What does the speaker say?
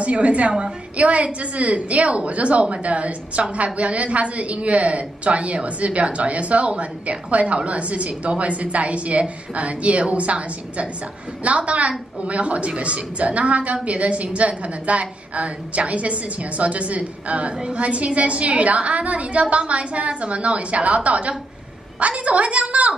师也会这样吗？因为我就说我们的状态不一样，因为他是音乐专业，我是表演专业，所以我们俩会讨论的事情都会是在一些业务上的行政上。然后当然我们有好几个行政，那他跟别的行政可能在讲一些事情的时候，就是很轻声细语，然后啊那你就帮忙一下，那怎么弄一下，然后到我就啊你怎么会这样弄？